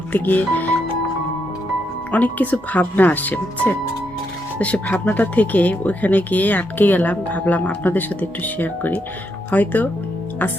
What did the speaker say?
গিয়ে অনেক কিছু ভাবনা আসে, বুঝছেন? তো সে ভাবনাটা থেকে ওইখানে গিয়ে আটকে গেলাম। ভাবলাম আপনাদের সাথে একটু শেয়ার করি, হয়তো।